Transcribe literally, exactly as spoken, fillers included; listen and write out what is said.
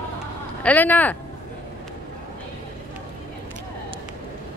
Elena.